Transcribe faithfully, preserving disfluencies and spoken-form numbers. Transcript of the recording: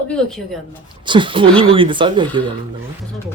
사비가 기억이 안 나. 지금 본인 곡인데 사비가 기억이 안 난다고? 가사가.